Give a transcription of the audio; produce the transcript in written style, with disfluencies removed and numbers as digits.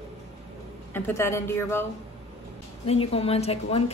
And put that into your bowl. Then you're going to want to take 1